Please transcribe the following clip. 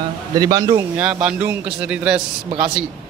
Dari Bandung ya, Bandung ke Street Race Bekasi.